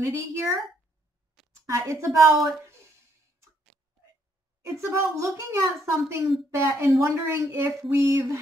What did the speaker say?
Here. It's about looking at something that and wondering if we've